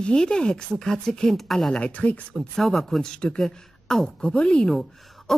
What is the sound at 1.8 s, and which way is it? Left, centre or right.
Speech, left.